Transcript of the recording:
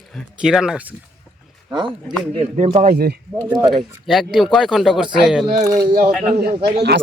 কি রান্না করছেন? হ্যাঁ, ডিম ডিম ডিম পাকাইছি। ডিম পাকাইছি। এক ডিম কয় ঘন্টা করছেন?